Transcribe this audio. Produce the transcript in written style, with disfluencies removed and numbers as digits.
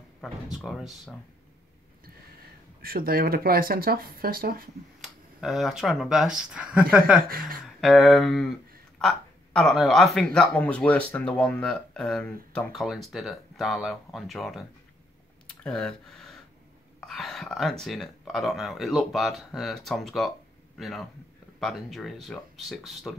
Brad didn't score his, so. Should they have had a player sent off first off? I tried my best. I don't know. I think that one was worse than the one that Dom Collins did at Darlo on Jordan. I haven't seen it, but I don't know. It looked bad. Tom's got, you know, bad injuries. He's got 6 stud